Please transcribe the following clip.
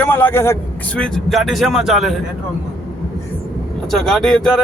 કેમાં લાગે છે સ્વિચ? ગાડી શેમાં ચાલે છે? પેટ્રોલમાં. અચ્છા, ગાડી અત્યારે.